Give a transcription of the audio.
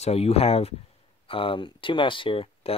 So you have two masks here that